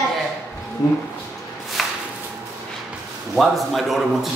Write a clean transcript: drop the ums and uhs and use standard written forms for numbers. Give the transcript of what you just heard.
Yeah. Why does my daughter want to